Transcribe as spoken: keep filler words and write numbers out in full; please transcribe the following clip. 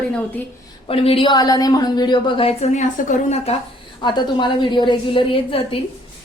नव्हती, पण व्हिडिओ आला नाही म्हणून व्हिडिओ बघायचं नाही असं करू नका. आता तुम्हाला व्हिडिओ रेग्युलर येत जातील.